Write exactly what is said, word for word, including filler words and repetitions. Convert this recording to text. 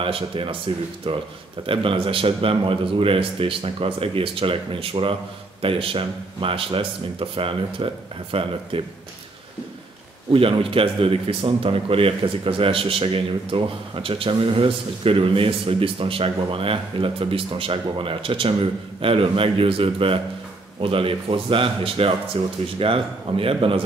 Esetén a szívüktől. Tehát ebben az esetben majd az újraélesztésnek az egész cselekmény sora teljesen más lesz, mint a felnőtt, felnőtté. Ugyanúgy kezdődik viszont, amikor érkezik az első segélynyújtó a csecsemőhöz, hogy körülnéz, hogy biztonságban van-e, illetve biztonságban van-e a csecsemő, erről meggyőződve odalép hozzá és reakciót vizsgál, ami ebben az